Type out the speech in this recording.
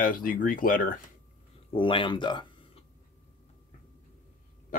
As the Greek letter lambda.